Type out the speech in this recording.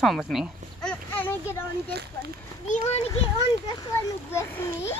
One with me. I'm gonna get on this one. Do you want to get on this one with me?